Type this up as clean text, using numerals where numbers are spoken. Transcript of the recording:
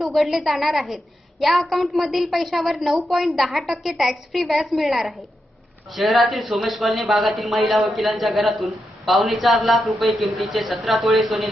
उघडले जाणार आहेत. या अकाउंटमधील पैशावर 9.10% टॅक्स फ्री व्याज मिळणार आहे. शहरातील सोमेश कॉलनी भागातील महिला वकिलांच्या घरातून 3.75 लाख रुपये किमतीचे 17 तोळे सोने.